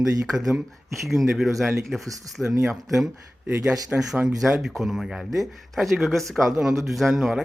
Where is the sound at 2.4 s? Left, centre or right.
Left.